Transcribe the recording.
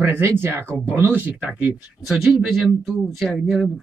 Prezencie, jako bonusik taki. Co dziyń bydziem tu sie, niy wiym,